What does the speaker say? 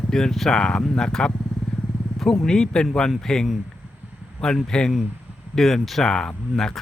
เดือน3นะครับ พรุ่งนี้เป็นวันเพ็ญ วันเพ็ญเดือน3นะครับ